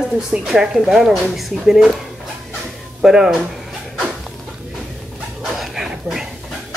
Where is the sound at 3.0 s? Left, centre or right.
Centre.